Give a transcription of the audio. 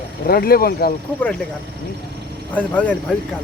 रडले पण काल. खूप रडले काल. भाविक झाले, भाविक काल.